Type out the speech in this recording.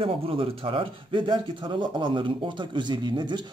Buraları tarar ve der ki taralı alanların ortak özelliği nedir?